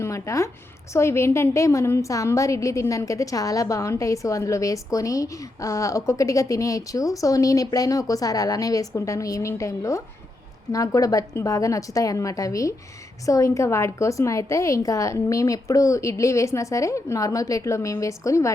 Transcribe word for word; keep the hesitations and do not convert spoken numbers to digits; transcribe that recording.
అనమాట. సో ఇవేంటంటే మనం సాంబార్ ఇడ్లీ తినడానికైతే చాలా బాగుంటాయి. సో అందులో వేసుకొని ఒక్కొక్కటిగా తినేయచ్చు. సో నేను ఎప్పుడైనా ఒక్కోసారి అలానే వేసుకుంటాను ఈవినింగ్ టైంలో, నాకు కూడా బాగా నచ్చుతాయి అన్నమాట అవి. సో ఇంకా వాడి కోసం అయితే ఇంకా మేము ఎప్పుడు ఇడ్లీ వేసినా సరే నార్మల్ ప్లేట్లో మేము వేసుకొని.